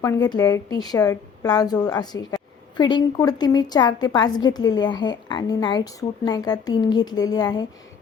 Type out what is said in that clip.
पण घेतले आहे, T shirt, palazzo अशी. फिडिंग कुर्ती मी 4 ते 5 घेतलेली आहे आणि नाईट सूट नाही का 3 घेतलेली आहे.